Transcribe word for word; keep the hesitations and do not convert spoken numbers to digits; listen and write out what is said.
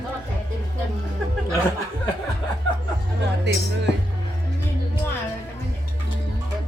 เต็มเลย มั่วเลยกันเนี่ย